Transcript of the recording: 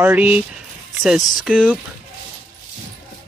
Party. It says scoop.